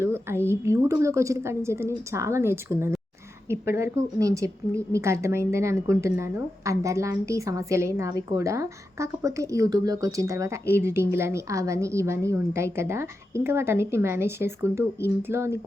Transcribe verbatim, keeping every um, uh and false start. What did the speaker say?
యూట్యూబ్లోకి వచ్చిన కాడి నుంచి అయితే నేను చాలా నేర్చుకున్నాను. ఇప్పటివరకు నేను చెప్పింది మీకు అర్థమైందని అనుకుంటున్నాను. అందరిలాంటి సమస్యలే నావి కూడా. కాకపోతే యూట్యూబ్లోకి వచ్చిన తర్వాత ఎడిటింగ్లని అవన్నీ ఇవన్నీ ఉంటాయి కదా, ఇంకా వాటన్నిటిని మేనేజ్ చేసుకుంటూ ఇంట్లోని.